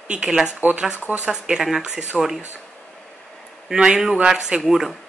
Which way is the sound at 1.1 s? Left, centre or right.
Centre.